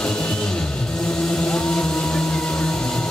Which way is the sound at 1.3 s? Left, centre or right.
Centre.